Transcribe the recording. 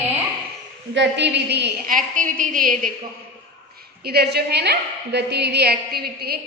गतिविधि एक्टिविटी दिए, देखो इधर जो है ना गतिविधि एक्टिविटी।